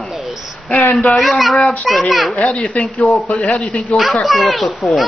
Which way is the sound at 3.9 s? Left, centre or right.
Centre.